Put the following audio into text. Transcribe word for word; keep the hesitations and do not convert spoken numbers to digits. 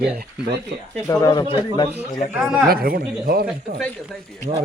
না, ধরবো না, ধর।